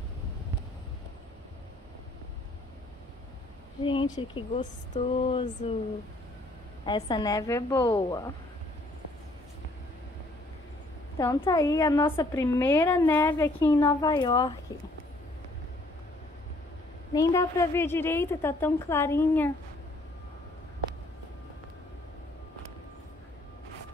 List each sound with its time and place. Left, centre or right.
3.8 s speech: centre
6.9 s a woman's voice: centre
11.1 s a woman's voice: centre
17.1 s a woman's voice: centre